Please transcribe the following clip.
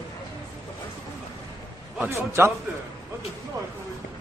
아, 진짜?